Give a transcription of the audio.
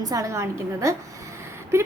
ആണ് കാണിക്കുന്നത്. പിന്നെ.